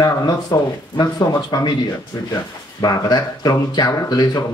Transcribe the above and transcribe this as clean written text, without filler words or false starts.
Now not so much familiar with that. បាទប៉ុន្តែក្រុមចៅទៅលេងស្រុក។